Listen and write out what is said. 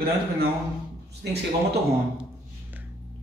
Grande, eu falei, não, você tem que ser igual motorhome.